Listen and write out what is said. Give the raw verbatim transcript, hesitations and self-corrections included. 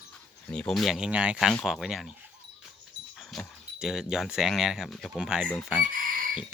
นี่ผมเลี้ยงง่ายๆค้างขอกไว้เนี่ยนี่ โอ้เจอย้อนแสงเนี่ยนะครับเดี๋ยวผมพายเบิ่งฟังนี่